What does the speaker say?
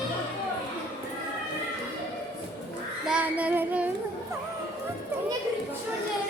Да.